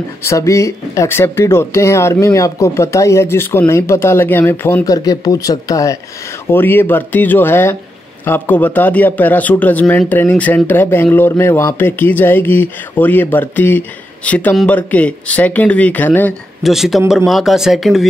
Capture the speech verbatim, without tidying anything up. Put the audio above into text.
सभी एक्सेप्टेड होते हैं आर्मी में, आपको पता ही है। जिसको नहीं पता लगे हमें फ़ोन करके पूछ सकता है। और ये भर्ती जो है आपको बता दिया, parachute regiment training centre है बेंगलोर में, वहाँ पे की जाएगी। और ये भर्ती सितंबर के सेकंड वीक है ना, जो सितंबर माह का सेकंड वीक।